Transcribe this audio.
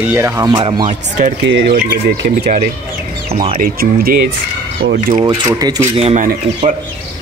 ये रहा हमारा मास्टर के, और ये देखें बेचारे हमारे चूजे, और जो छोटे चूजे हैं मैंने ऊपर।